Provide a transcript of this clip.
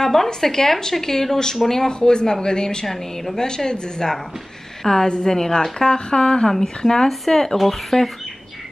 בואו נסכם שכאילו 80% מהבגדים שאני לובשת זה זרה. אז זה נראה ככה, המכנס רופף.